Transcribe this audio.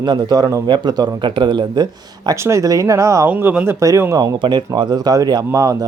அந்த தோரணம், வேப்பிலை தோரணம் கட்டுறதுலேருந்து ஆக்சுவலாக இதில் என்னென்னா அவங்க வந்து பெரியவங்க அவங்க பண்ணியிருக்கணும். அதாவது காவேரி அம்மா அந்த.